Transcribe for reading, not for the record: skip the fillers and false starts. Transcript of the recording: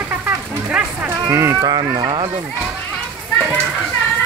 Tá pagando, graças a Deus. Não tá nada, mano.